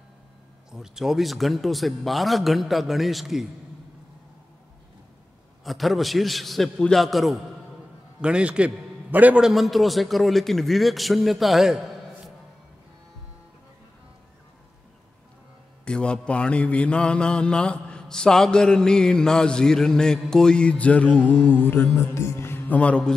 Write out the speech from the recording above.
और 24 घंटों से 12 घंटा गणेश की अथर्व शीर्ष से पूजा करो, गणेश के बड़े बड़े मंत्रों से करो, लेकिन विवेक शून्यता है। એવા પાણી વિનાના સાગરની નાઝીરને કોઈ જરૂર નથી. અમારો.